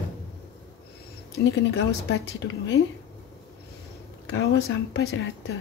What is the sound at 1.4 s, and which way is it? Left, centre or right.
A woman's voice, left.